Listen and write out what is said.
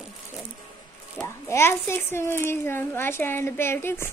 Yeah, they have 6 movies on Masha and the Bear too.